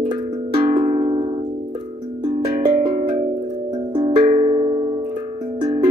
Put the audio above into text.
(no speech)